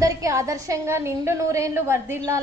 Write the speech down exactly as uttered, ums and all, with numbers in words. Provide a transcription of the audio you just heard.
అందరికీ ఆదర్శంగా నిండు నూరేళ్లు వర్ధిల్లాలి.